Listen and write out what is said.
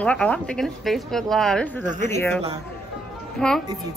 Oh, I'm thinking it's Facebook Live. This is a video. Huh?